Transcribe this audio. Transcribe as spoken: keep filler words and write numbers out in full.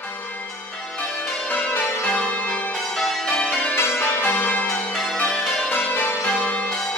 (no speech)